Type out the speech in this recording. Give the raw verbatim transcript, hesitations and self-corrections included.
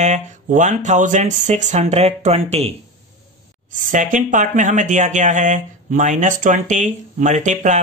है one thousand six hundred twenty. Second part में हमें दिया गया है minus twenty multiply.